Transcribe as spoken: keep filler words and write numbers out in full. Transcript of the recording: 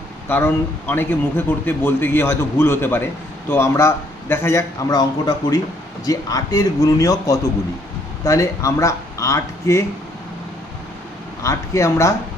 কারণ অনেকে মুখে করতে বলতে গিয়ে হয়তো ভুল হতে পারে। তো আমরা দেখা যাক, আমরা অঙ্কটা করি যে আটের গুণনীয়ক কতগুলি। তাহলে আমরা আটকে আটকে আমরা।